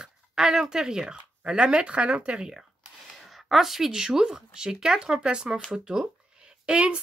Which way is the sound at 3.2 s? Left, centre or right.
Centre.